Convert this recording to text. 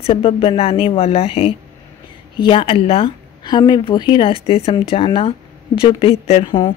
सबब बनाने वाला है। या अल्लाह, हमें वही रास्ते समझाना जो बेहतर हों।